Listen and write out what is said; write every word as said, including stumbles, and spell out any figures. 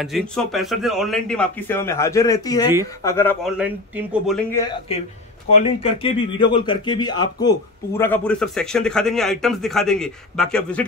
तीन सौ पैंसठ दिन ऑनलाइन टीम आपकी सेवा में हाजिर रहती है। अगर आप ऑनलाइन टीम को बोलेंगे कि कॉलिंग करके भी, वीडियो कॉल करके भी आपको पूरा का पूरे सब सेक्शन दिखा देंगे, आइटम्स दिखा देंगे। बाकी आप विजिट।